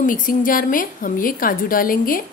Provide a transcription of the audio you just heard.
Mixing jar में हम ये काजू डालेंगे।